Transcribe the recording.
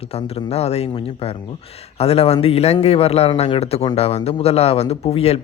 தந்திருந்தா அதையும் கொஞ்சம் பாருங்க. அதில் வந்து இலங்கை வரலாறு நாங்கள் எடுத்துக்கொண்டா வந்து முதலாக வந்து புவியியல்.